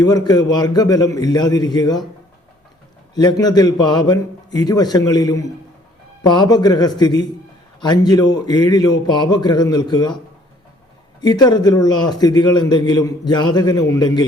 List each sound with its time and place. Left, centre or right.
0.0 s a man's voice: centre
3.2 s a man's voice: centre
11.2 s a man's voice: centre